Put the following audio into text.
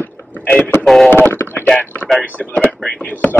Aiming for, again, very similar rep ranges. So.